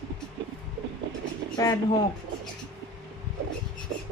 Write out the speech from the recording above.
86